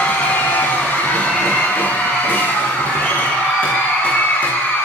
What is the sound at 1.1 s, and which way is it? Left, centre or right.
Music, left.